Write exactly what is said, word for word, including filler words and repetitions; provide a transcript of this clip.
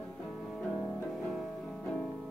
(no speech)